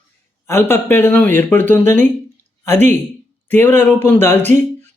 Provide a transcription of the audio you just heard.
అల్పపీడనం ఏర్పడుతోందని, అది తీవ్ర రూపం దాల్చి.